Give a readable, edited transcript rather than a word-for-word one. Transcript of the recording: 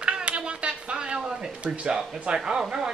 I want that file, and it freaks out. It's like, oh no, I